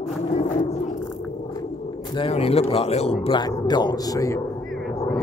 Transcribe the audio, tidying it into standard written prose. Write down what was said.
They only look like little black dots, so you